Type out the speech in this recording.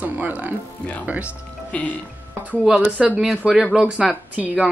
Some more then. First. At hun hadde sett min forrige vlogg sånn her 10 ganger.